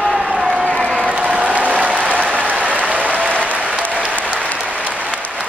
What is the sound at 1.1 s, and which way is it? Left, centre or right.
Applause, right.